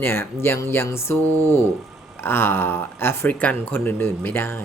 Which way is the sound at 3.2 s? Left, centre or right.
Left.